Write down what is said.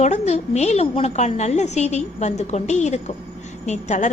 தொடர்ந்து மேலும் உனக்கான நல்ல செய்தி வந்து கொண்டே இருக்கும். நீ தளர.